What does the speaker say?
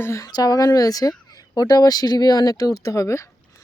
চা বাগান রয়েছে, ওটা আবার সিঁড়ি বেয়ে অনেকটা উঠতে হবে।